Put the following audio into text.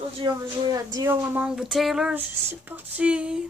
Aujourd'hui, on va jouer à Deal Among the Tailors. C'est parti!